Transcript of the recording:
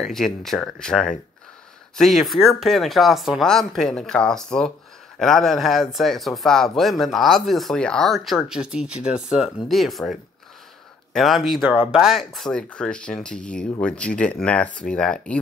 In the church, right? See, if you're Pentecostal and I'm Pentecostal, and I done had sex with 5 women, obviously our church is teaching us something different. And I'm either a backslid Christian to you, which you didn't ask me that either.